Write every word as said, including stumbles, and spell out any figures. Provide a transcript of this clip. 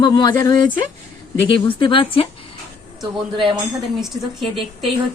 মজার হয়েছে, দেখেই বুঝতে পারছেন। তো বন্ধুরা, এমন স্বাদের মিষ্টি তো খেয়ে দেখতেই হচ্ছে।